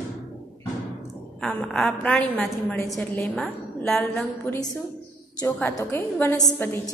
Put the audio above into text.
આમ આ પ્રાણીમાંથી મળે છે એટલે એમાં લાલ રંગ પૂરીશું. ચોખા તો કે વનસ્પતિ છે.